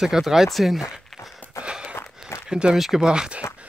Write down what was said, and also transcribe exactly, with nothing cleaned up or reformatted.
Circa dreizehn hinter mich gebracht.